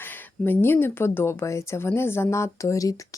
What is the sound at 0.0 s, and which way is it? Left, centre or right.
A woman's voice, left.